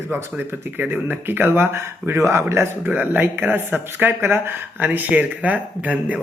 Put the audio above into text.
बॉक्समध्ये प्रतिक्रिया देऊन नक्की कळवा. व्हिडिओ आवडल्यास व्हिडिओला लाईक करा, सबस्क्राईब करा आणि शेअर करा. धन्यवाद.